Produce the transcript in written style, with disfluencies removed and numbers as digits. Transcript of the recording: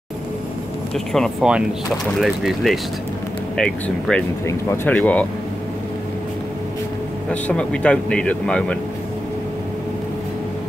I'm just trying to find stuff on Leslie's list, eggs and bread and things, but I'll tell you what, that's something we don't need at the moment.